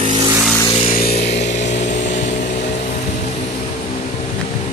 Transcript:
(no speech)